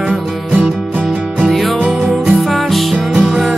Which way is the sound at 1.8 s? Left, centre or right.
Centre.